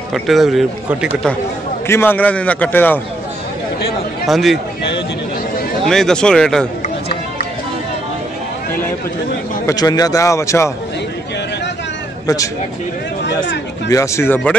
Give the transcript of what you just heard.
कट्टे का रेट, कट्टी कट्टा की मांग रहा है कट्टे का? हाँ जी, नहीं दसो रेट। 55 ते आ बच्छा 82 का बड़े।